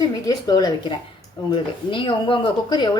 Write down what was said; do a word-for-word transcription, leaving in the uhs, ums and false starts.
Medium ஸ்லோவில் வைக்கிறேன். உங்களுக்கு நீங்கள் உங்கள் உங்கள் குக்கர் எவ்வளோ.